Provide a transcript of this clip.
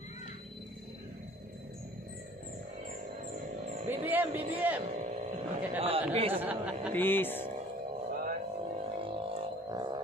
BBM, BBM. Peace. Peace.